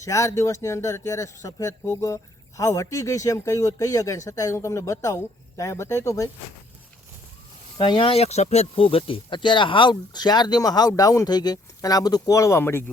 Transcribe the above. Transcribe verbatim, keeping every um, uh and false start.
ચાર દિવસની અંદર અત્યારે સફેદ ફૂગ હાવ હટી ગઈ છે એમ કહ્યું હોય તો કહી શકાય. છતાંય હું તમને બતાવું કે અહીંયા બતાવી તો ભાઈ, તો અહીંયા એક સફેદ ફૂગ હતી, અત્યારે હાવ ચાર દીમાં હાવ ડાઉન થઈ ગઈ અને આ બધું કોળવા મળી ગયું.